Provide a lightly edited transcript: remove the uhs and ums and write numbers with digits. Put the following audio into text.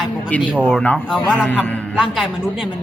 ปกติ Intro เนาะ ว่าเราทำร่างกายมนุษย์เนี่ยมัน